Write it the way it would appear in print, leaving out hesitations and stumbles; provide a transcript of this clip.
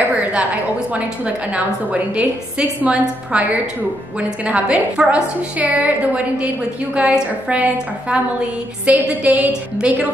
That I always wanted to like announce the wedding date 6 months prior to when it's gonna happen, for us to share the wedding date with you guys, our friends, our family, save the date, make it.